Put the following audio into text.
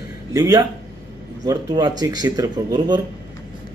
लिहूया वर्तुळाचे क्षेत्रफळ बरोबर.